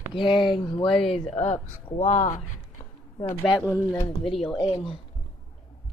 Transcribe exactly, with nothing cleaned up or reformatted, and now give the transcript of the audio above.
Gang, what is up, squad? We're back with another video, and